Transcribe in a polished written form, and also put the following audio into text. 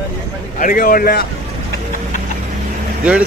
అడిగేవాళ్ళే.